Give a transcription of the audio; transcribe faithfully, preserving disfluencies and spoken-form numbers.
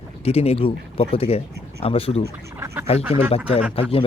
টিটিন agro পক্ষ থেকে আমরা শুধু খাকি ক্যাম্বেল বাচ্চা এবং খাকি ক্যাম্বেল।